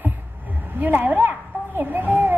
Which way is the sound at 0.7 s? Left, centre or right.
Right.